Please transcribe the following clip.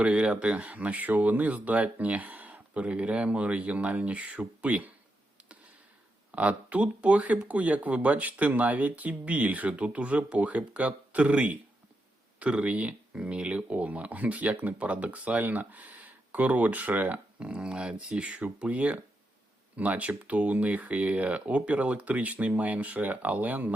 Перевіряти, на що вони здатні. Перевіряємо оригінальні щупи. А тут похибку, як ви бачите, навіть і більше. Тут уже похибка 3. 3 міліоми. От як не парадоксально. Коротше, ці щупи, начебто у них і опір електричний менше, але